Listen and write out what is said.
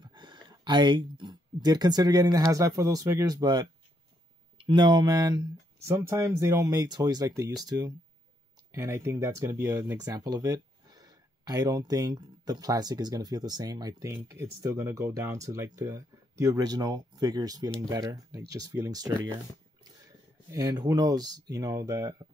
I did consider getting the HasLab for those figures, but no, man. Sometimes they don't make toys like they used to. And I think that's going to be an example of it. I don't think the plastic is going to feel the same. I think it's still going to go down to like the original figures feeling better, like just feeling sturdier. And who knows, you know, the